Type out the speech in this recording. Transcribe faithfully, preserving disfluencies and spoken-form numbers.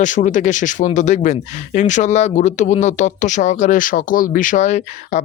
শুরু থেকে শেষ পর্যন্ত দেখবেন। ইনশাল্লাহ গুরুত্বপূর্ণ তথ্য সহকারে সকল বিষয়।